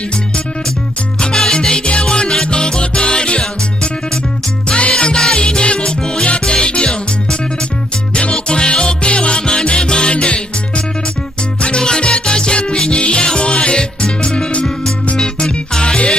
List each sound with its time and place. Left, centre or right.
1.3 s music: centre
8.1 s music: left
11.6 s music: left
14.5 s music: left
15.1 s music: centre
15.8 s music: left